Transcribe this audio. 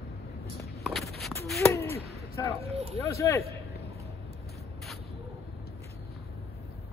来たよ。よし。